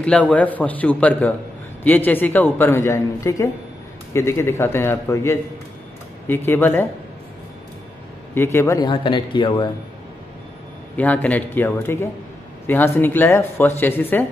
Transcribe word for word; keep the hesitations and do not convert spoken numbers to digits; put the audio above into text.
निकला हुआ है फर्स्ट ऊपर का, ये चेसी का ऊपर में जाएंगे, ठीक है। ये देखिए दिखाते हैं आपको, ये ये केबल है, ये केबल यहाँ कनेक्ट किया हुआ है, यहाँ कनेक्ट किया हुआ है, ठीक है। तो यहाँ से निकला है फर्स्ट चेसी से।